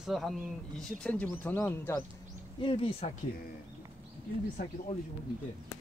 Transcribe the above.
한 20cm부터는 이제 1비사키, 1비사키로 올려주고 있는데.